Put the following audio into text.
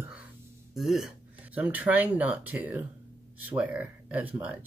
Ugh. So I'm trying not to swear as much.